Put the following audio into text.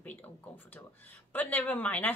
Bit uncomfortable, but never mind. I